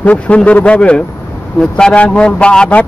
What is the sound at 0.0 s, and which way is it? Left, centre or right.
Speech, left.